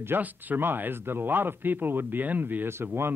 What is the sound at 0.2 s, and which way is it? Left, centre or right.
Speech, right.